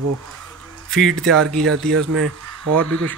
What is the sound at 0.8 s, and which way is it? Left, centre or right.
Speech, centre.